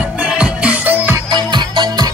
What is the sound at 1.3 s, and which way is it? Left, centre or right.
Music, right.